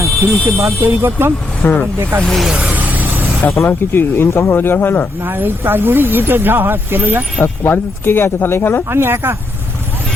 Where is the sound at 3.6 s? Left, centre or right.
Left.